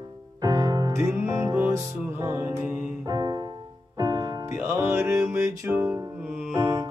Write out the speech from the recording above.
दिन वो सुहाने, प्यार में जो।